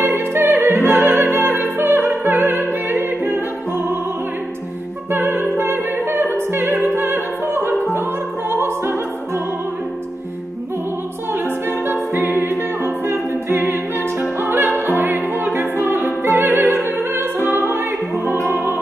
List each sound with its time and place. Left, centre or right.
0.0 s opera: right
5.1 s opera: right
11.3 s music: right
14.4 s opera: right
18.4 s music: right